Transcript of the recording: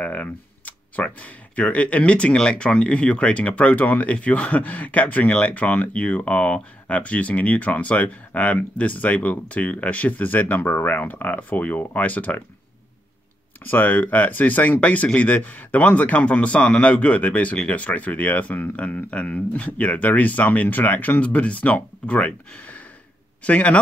Sorry, if you're emitting an electron, you're creating a proton. If you're capturing an electron, you are producing a neutron. So this is able to shift the Z number around for your isotope. So he's saying basically the ones that come from the sun are no good. They basically go straight through the Earth and you know, there is some interactions, but it's not great. Saying another